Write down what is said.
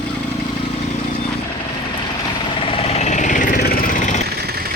(no speech)